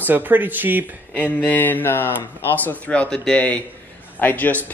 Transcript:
So pretty cheap. And then also throughout the day, I just